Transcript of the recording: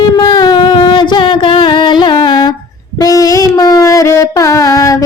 जगाला प्रेम अर्पावे.